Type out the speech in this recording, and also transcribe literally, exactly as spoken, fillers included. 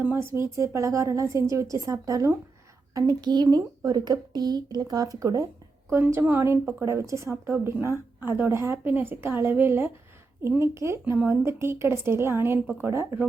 Sweets பலகாரம்லாம் செஞ்சு வச்சு சாப்பிட்டாலும் அன்றைக்கி ஈவினிங் ஒரு கப் டீ இல்லை காஃபி கூட கொஞ்சமாக ஆனியன் பக்கோடா வச்சு சாப்பிட்டோம் அப்படின்னா அதோடய ஹாப்பினஸுக்கு அளவே இல்லை. இன்றைக்கி நம்ம வந்து டீ கடை ஸ்டைலில் ஆனியன் பக்கோடா ரொம்ப.